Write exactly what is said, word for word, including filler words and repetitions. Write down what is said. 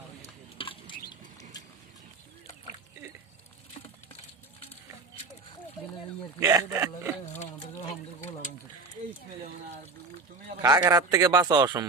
কাকার হাত থেকে বাঁচা অসম্ভব।